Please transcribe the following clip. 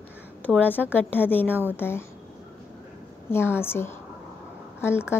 थोड़ा सा गड्ढा देना होता है, यहाँ से हल्का।